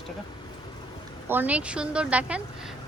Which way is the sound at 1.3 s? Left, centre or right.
Centre.